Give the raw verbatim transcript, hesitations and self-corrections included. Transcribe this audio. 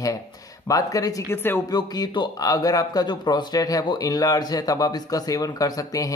है। बात करें चिकित्सा उपयोग की तो अगर आपका जो प्रोस्टेट है वो इनलार्ज है तब आप इसका सेवन कर सकते हैं।